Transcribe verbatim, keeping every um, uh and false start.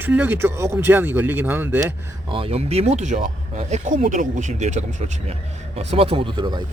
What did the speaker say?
출력이 조금 제한이 걸리긴 하는데 어, 연비 모드죠. 어, 에코 모드라고 보시면 돼요. 자동차로 치면 어, 스마트 모드 들어가 있고.